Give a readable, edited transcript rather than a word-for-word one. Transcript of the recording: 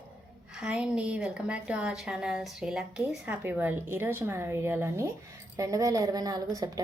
Hi అండి, welcome back to our channel Sri Lucky's Happy World. ఈరోజు మన వీడియోలోని 2024 సెప్టెంబర్.